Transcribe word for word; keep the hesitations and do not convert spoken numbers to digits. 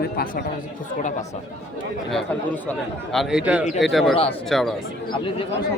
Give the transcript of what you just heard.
পাশাটা হচ্ছে ফুসকোটা পাশা, হ্যাঁ। পাশার গরু চলে না। আর এটা এটা আবার এইটা চওড়া আছে। চওড়া আছে। আপনি যে কোনো।